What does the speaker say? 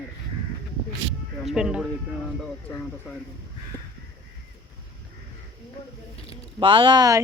బాగా.